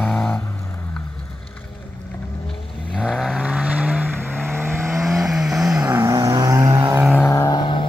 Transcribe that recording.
(no speech)